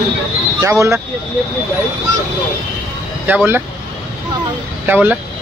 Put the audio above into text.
क्या बोल रहा? क्या बोल रहा? क्या बोल रहा?